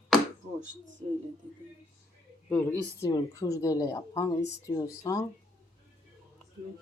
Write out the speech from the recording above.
Boş öyle dedi. Böyle istiyorum kurdele yapan istiyorsan.